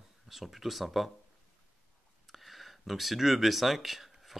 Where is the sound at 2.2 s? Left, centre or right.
Centre.